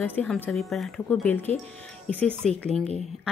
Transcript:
तरह से हम सभी पराठों को बेल के इसे सेक लेंगे।